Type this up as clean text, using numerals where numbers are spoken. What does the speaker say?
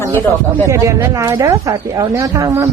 ขอบคุณเจ๊เดือนหลายๆเด้อค่ะ ที่เอาแนวทางมา